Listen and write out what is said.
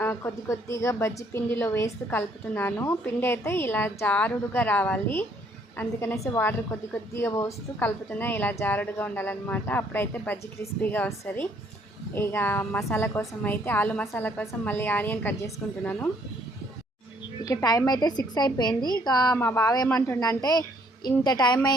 కొద్ది కొద్దిగా బజ్జి పిండిలో వేస్తూ కలుపుతున్నాను. పిండి అయితే ఇలా జారుడుగా రావాలి, అందుకనేసి వాటర్ కొద్ది కొద్దిగా పోస్తూ కలుపుతున్నా. ఇలా జారుడుగా ఉండాలన్నమాట, అప్పుడైతే బజ్జి క్రిస్పీగా వస్తుంది. ఇక మసాలా కోసం అయితే ఆలు మసాలా కోసం మళ్ళీ ఆనియన్ కట్ చేసుకుంటున్నాను. ఇక టైం అయితే 6 అయిపోయింది. ఇక మా బావ ఏమంటుండంటే ఇంత టైం.